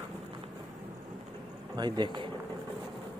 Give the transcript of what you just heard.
भाई देख।